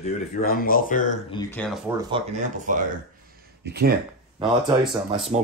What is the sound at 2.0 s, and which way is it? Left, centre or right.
Speech, centre.